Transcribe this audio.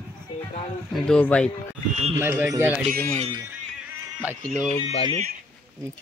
दो बाइक, मैं बैठ गया गाड़ी पे, मैं भी, बाकी लोग बालू।